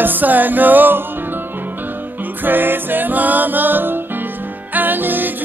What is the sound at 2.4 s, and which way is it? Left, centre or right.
Music, right.